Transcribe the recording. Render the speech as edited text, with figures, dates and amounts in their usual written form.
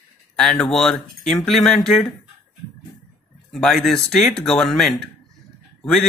and were implemented by the state government with